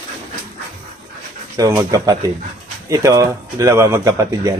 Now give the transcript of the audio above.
So magkapatid. Ito, dalawa magkapatid yan.